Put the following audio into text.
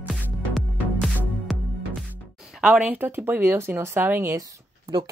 Ahora, en estos tipos de videos, si no saben, es lo que